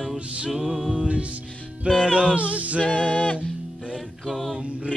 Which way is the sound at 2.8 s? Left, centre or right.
Left.